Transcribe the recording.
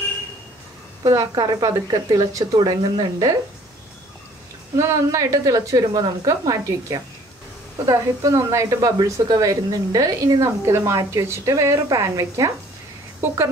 അപ്പോൾ ആ കറി പതുക്കെ തിളച്ച് തുടങ്ങുന്നുണ്ട്. ഒന്ന് നന്നായിട്ട് തിളച്ച് വരുമ്പോൾ നമുക്ക് മാറ്റി വയ്ക്കാം. അപ്പോൾ ഇപ്പോൾ നന്നായിട്ട് ബബിൾസൊക്കെ വരുന്നുണ്ട്. ഇനി നമുക്കിത് മാറ്റി വെച്ചിട്ട് വേറെ പാൻ വെക്കാം. കുക്കറിന്.